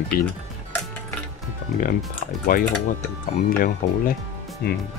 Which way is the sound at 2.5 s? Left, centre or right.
Left.